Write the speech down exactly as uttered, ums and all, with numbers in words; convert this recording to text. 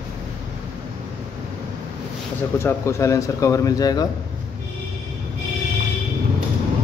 ऐसा कुछ आपको साइलेंसर कवर मिल जाएगा।